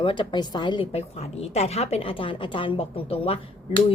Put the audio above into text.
ว่าจะไปซ้ายหรือไปขวาดี แต่ถ้าเป็นอาจารย์อาจารย์บอกตรงๆว่าลุย